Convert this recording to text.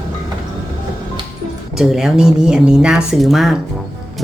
เจอแล้วนี่นี่อันนี้น่าซื้อมาก